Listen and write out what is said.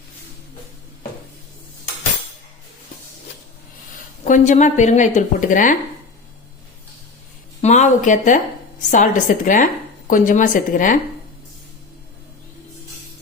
கொஞ்சமாக பெருங்காயத்தூள் போட்டுக்கிறேன். மாவுக்கேற்ற சால்ட்டு சேர்த்துக்கிறேன், கொஞ்சமாக சேர்த்துக்கிறேன்.